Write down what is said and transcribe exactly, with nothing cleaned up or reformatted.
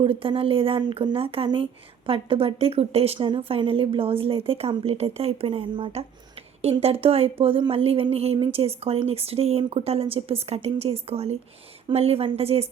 కుడతానా లేదా అనుకున్నా, కానీ పట్టుబట్టి కుట్టేసినాను. ఫైనల్లీ బ్లౌజులు అయితే కంప్లీట్ అయితే అయిపోయినాయి అనమాట. ఇంతటితో అయిపోదు, మళ్ళీ ఇవన్నీ హేమింగ్ చేసుకోవాలి. నెక్స్ట్ డే ఏం కుట్టాలని చెప్పేసి కటింగ్ చేసుకోవాలి, మళ్ళీ వంట చేసుకోవాలి.